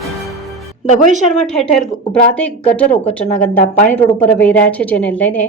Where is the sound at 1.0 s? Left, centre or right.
Right.